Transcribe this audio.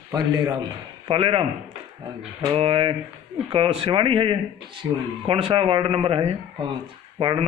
पालेराम। पालेराम। हाँ जी। तो सिवानी है ये? सिवानी। कौन सा वार्ड नंबर है ये? 5। वार्ड।